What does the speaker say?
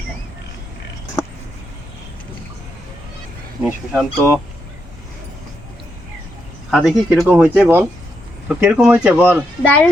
নে সুশান্ত, খা দেখি কিরকম হয়েছে বল। তো কিরকম হয়েছে বল? দারুণ।